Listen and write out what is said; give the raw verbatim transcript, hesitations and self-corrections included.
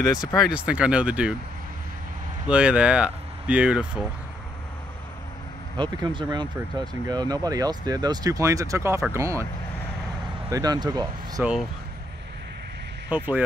This, I probably just think I know the dude. Look at that. Beautiful. I hope he comes around for a touch and go. Nobody else did. Those two planes that took off are gone. They done took off. So hopefully.